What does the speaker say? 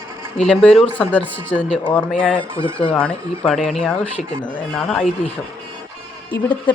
ഇലമ്പേരൂർ സന്ദർശിച്ചതിന്റെ ഓർമ്മയായി പുതുക്കുകയാണ് ഈ പടയണി ആഘോഷിക്കുന്നത് എന്നാണ് ഐതിഹ്യം. ഇവിടുത്തെ.